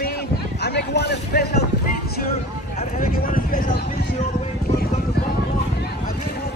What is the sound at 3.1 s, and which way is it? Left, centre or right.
Speech, left.